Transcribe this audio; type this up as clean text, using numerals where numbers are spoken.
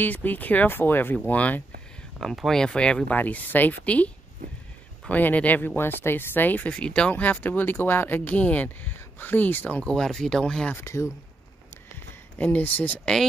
Please be careful, everyone. I'm praying for everybody's safety. Praying that everyone stays safe. If you don't have to really go out again, please don't go out if you don't have to. And this is